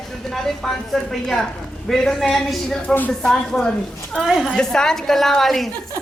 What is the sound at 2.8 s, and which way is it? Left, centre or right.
Speech, left.